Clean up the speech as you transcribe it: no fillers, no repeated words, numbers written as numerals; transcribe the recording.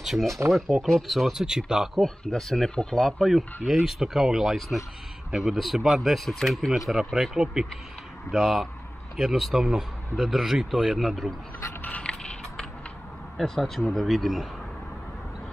Ćemo ove poklopce odseći tako da se ne poklapaju, je isto kao i lajsne, nego da se bar 10 cm preklopi, da jednostavno da drži to jedna drugu. E sad ćemo da vidimo.